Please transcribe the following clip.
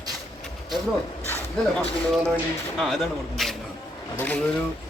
Bro, ഇതല്ലേ കൊടുക്കുന്നത് വേണ്ടി? ആ, ഇതാണ് കൊടുക്കുന്നത്. അപ്പോൾ നമുക്കൊരു